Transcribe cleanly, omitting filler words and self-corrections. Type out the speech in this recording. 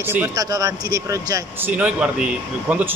Avete portato avanti dei progetti? Sì, noi guardi, quando ci